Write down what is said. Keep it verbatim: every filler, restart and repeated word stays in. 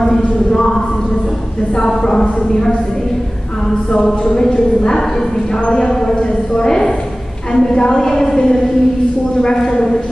Into the Bronx, into the, the South Bronx of New York City. Um, so to Richard's left is Migdalia Cortez Torres, and Migdalia has been the community school director with the